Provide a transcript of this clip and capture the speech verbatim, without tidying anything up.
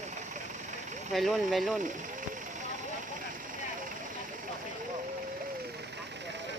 วัยรุ่นวัยรุ่น